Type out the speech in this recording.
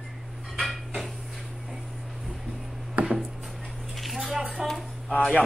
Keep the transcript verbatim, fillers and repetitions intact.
要不要葱？啊，要。